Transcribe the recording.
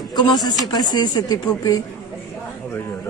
Comment ça s'est passé, cette épopée?